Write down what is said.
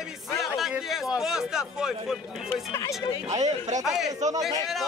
MC, ataque e resposta foi esse beat. Aí, presta atenção na resposta.